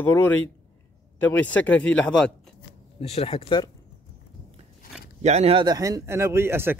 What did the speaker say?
ضروري تبغي تسكره في لحظات. نشرح أكثر. يعني هذا الحين أنا أبغي اسكره.